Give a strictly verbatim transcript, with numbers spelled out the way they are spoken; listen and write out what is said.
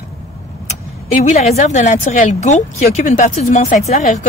Et oui, la réserve de naturel Go, qui occupe une partie du Mont Saint-Hilaire, est reconnue.